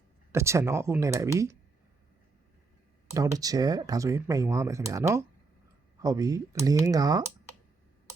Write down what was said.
တစ်ချက်နော်အခုနှိပ်လိုက်ပြီနောက်တစ်ချက်ဒါဆိုရင်မှိန်သွားမယ်ခင်ဗျာနော်ဟုတ်ပြီအလင်းက။